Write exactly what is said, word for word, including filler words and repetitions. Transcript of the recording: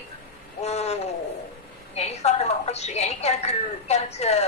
و يعني صافي ما بقيتش، يعني كانت كانت.